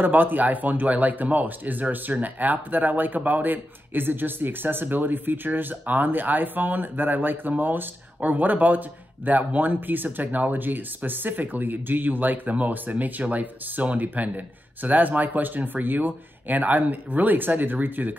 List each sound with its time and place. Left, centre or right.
0.0 s speech: right